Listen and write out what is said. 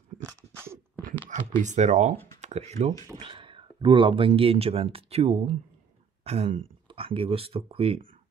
Acquisterò, credo. Rule of Engagement 2, anche questo qui.